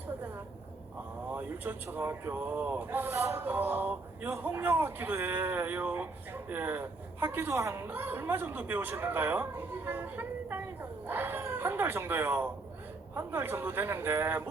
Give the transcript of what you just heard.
초등학교. 아, 율전초등학교. 요 홍룡학기도에 예, 학기도 한 얼마 정도 배우셨는가요? 한 달 정도. 한 달 정도요. 한 달 정도 되는데.